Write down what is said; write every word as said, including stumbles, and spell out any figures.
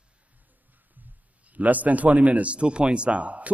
Less than twenty minutes, two points down. Two.